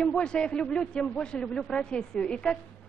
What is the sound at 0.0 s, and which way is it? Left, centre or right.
A man's voice, centre.